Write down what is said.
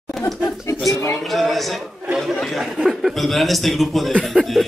Pues hermano, muchas gracias. Pues verán este grupo de